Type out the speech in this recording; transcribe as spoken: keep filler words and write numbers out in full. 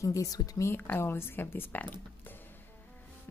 This with me, I always have this pen.